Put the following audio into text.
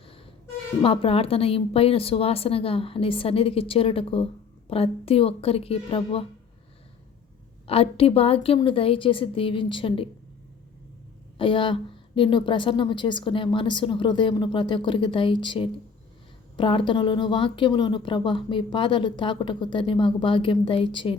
మా ప్రార్థన ఇంపైన సువాసనగా నీ సన్నిధికి చేరుటకు ప్రతి ఒక్కరికి ప్రభువ అట్టి భాగ్యమును దయచేసి దీవించండి. అయ్యా, నిన్ను ప్రసన్నము చేసుకునే మనసును హృదయమును ప్రతి ఒక్కరికి దయచేయండి. ప్రార్థనలోను వాక్యములోను ప్రభా మీ పాదాలు తాకుటకు తండ్రి మాకు భాగ్యం దయచేయండి.